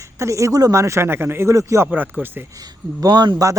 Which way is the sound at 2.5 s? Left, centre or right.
Right.